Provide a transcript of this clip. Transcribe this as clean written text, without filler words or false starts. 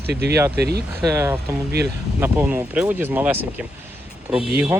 Дев'ятий рік, автомобіль на повному приводі з малесеньким пробігом.